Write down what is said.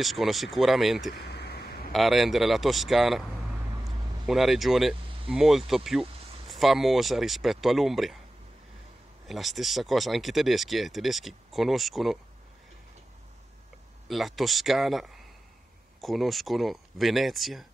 Riescono sicuramente a rendere la Toscana una regione molto più famosa rispetto all'Umbria. È la stessa cosa anche i tedeschi. I tedeschi conoscono la Toscana, conoscono Venezia.